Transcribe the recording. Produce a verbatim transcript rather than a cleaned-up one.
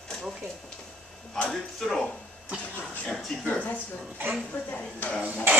Okay. Pas de trop, un petit peu. That's good. Can you put that in? Euh, mon.